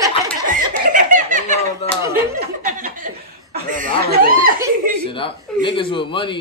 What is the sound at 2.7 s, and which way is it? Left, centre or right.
Chuckle, right.